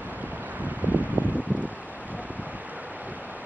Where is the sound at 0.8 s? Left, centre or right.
Right.